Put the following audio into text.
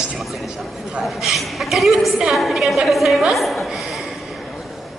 してませんでした。はい。わかりました。ありがとうございます。